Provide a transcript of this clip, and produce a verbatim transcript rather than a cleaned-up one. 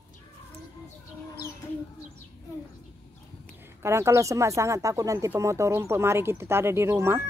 Kadang kalau semak sangat takut nanti pemotong rumput mari kita tak ada di rumah.